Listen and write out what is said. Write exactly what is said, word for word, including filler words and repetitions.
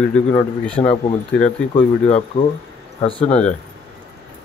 Video की notification आपको मिलती रहती है, कोई वीडियो आपको हाथ से ना जाए।